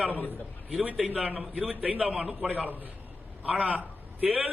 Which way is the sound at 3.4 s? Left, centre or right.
Right.